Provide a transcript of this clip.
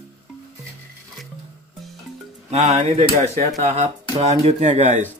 Nah, ini deh guys ya, tahap selanjutnya guys.